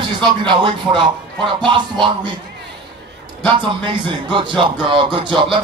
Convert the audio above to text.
She's not been awake for the past 1 week. That's amazing. Good job, girl. Good job. Let